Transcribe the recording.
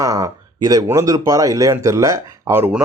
இதை உணர்ந்திருப்பாரா இல்லையான்னு தெரில. அவர்.